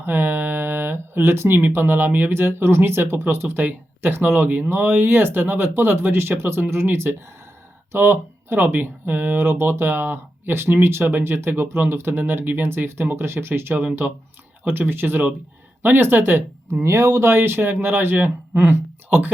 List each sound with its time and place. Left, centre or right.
0.0 s speech: right
16.8 s speech: right
17.2 s speech: right